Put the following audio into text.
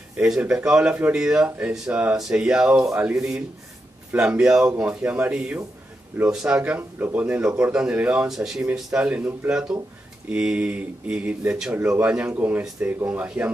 Es el pescado de la Florida, es sellado al grill, flambeado con ají amarillo, lo sacan, lo ponen, lo cortan delgado en sashimi style en un plato y lo bañan con ají amarillo.